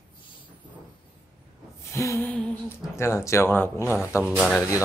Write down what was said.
Thế là chiều nào cũng là tầm giờ này đi.